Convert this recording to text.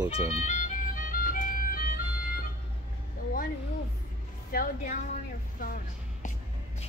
Bulletin. The one who fell down on your phone.